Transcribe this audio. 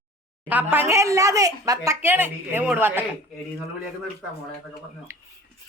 കപ്പങ്ങ അല്ലാതെ വത്തക്കയാണ്. ദേ ഓട് വത്തക്ക. എടീന്നുള്ള വിളിയൊക്കെ നിർത്താം മോളെ എന്നൊക്കെ പറഞ്ഞു.